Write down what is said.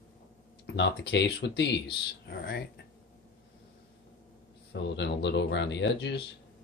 Not the case with these. All right. Fill it in a little around the edges.